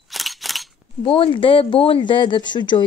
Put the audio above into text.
Bo'ldi, bo'ldi deb shu joyda.